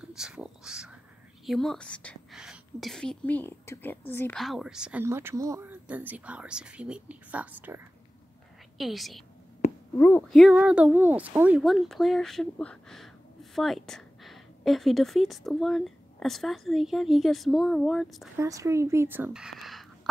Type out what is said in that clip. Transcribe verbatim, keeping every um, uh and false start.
Fools. You must defeat me to get the powers, and much more than the powers if you beat me faster. Easy. Rule. Here are the rules. Only one player should fight. If he defeats the one as fast as he can, he gets more rewards the faster he beats him.